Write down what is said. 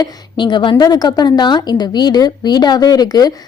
நீங்க வந்ததுக்கு அப்புறம் தான் இந்த வீடு வீடாவே இருக்கு.